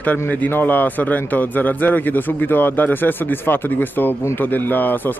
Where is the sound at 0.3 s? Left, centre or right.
Left.